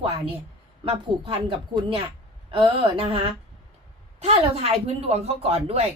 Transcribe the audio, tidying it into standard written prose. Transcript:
กว่าเนี่ย มาผูกพันกับคุณเนี่ย เออนะคะ ถ้าเราทายพื้นดวงเขาก่อนด้วย